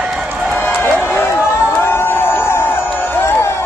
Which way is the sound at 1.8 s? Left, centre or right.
Left.